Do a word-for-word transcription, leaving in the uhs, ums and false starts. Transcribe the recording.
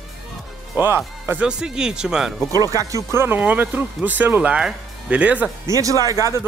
Ó, fazer o seguinte, mano. Vou colocar aqui o cronômetro no celular, beleza? Linha de largada do